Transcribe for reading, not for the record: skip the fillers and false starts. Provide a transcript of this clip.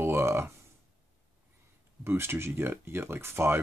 Boosters you get. You get like 5